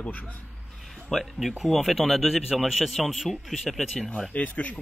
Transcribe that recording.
Beau chose. Ouais, du coup, en fait, on a deux épaisseurs. On a le châssis en dessous, plus la platine. Voilà. Et ce que je